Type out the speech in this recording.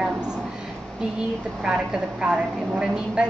Be the product of the product. And what I mean by